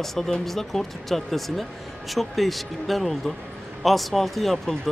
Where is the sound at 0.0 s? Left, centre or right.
Centre.